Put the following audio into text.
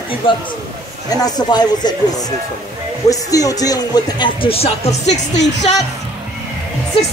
Erupt and our survival's at risk. We're still dealing with the aftershock of 16 shots.